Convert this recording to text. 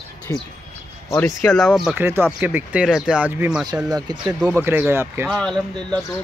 ठीक है। और इसके अलावा बकरे तो आपके बिकते ही रहते हैं। आज भी माशाल्लाह कितने 2 बकरे गए आपके? हाँ अल्हम्दुलिल्लाह 2।